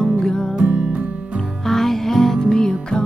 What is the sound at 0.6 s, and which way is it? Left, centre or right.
Music, centre.